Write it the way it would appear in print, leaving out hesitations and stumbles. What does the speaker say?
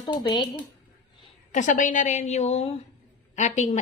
Tubig. Kasabay na rin yung ating